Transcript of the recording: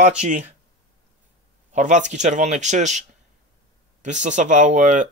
Chorwacki Czerwony Krzyż wystosował